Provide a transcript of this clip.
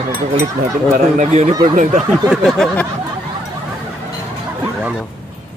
Magkukulit natin, parang nag-uniform lang tayo. Ayan o.